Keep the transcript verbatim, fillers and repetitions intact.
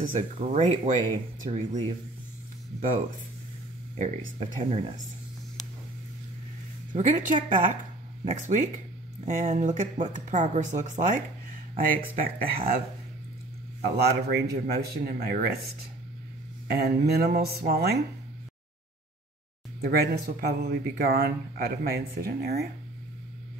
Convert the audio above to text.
Is a great way to relieve both areas of tenderness. So we're gonna check back next week and look at what the progress looks like. I expect to have a lot of range of motion in my wrist and minimal swelling. The redness will probably be gone out of my incision area.